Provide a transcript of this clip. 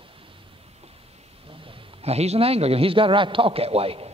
Now, he's an Anglican. He's got a right to talk that way.